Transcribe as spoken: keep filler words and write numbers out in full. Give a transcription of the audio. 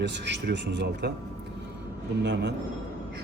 Sıkıştırıyorsunuz alta. Bunu da hemen.